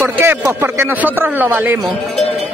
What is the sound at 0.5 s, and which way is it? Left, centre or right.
Speech, right.